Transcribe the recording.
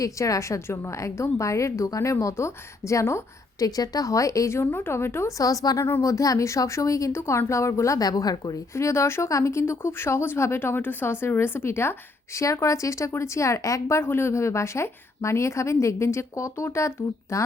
Texture আসার জন্য, একদম বাইরের দোকানের মতো যেন টেক্সচারটা হয়, এই জন্য টমেটো সস বানানোর মধ্যে আমি সবসময় কিন্তু কর্নফ্লাওয়ারগুলো ব্যবহার করি। প্রিয় দর্শক, আমি কিন্তু খুব সহজভাবে টমেটো সসের রেসিপিটা শেয়ার করার চেষ্টা করেছি, আর একবার হলেও ওইভাবে বাসায় বানিয়ে খাবেন, দেখবেন যে কতটা দুর্দান্ত।